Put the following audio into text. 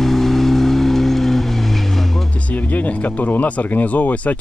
Знакомьтесь, Евгений, который у нас организовывает всякие